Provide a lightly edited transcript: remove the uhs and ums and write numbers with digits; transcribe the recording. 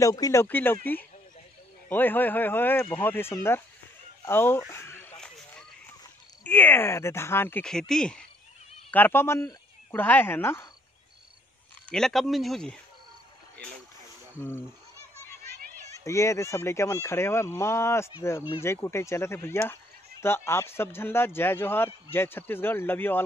लौकी, लौकी, लौकी, ओए होए होए होए, बहुत ही सुंदर। अउ ये दे धान के खेती, करपा मन कुढ़ाए हे ना, एला कब मिंजहू जी? ये दे सब लइका मन खड़े हवय, मस्त मिंजई कुटई चलत हे भैया। त आप सब झन ला जय जोहार, जय छत्तीसगढ़, लव you all.